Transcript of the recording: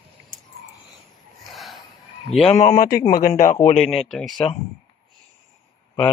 Yan mga kamatik, maganda ang kulay na itong isa.